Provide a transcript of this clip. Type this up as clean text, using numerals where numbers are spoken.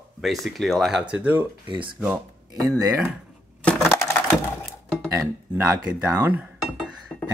Basically, all I have to do is go in there and knock it down.